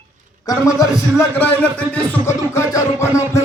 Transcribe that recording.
कर्म जर शिल्लक राहिलं तर ते सुखदुःखाच्या रूपाने आपल्याला.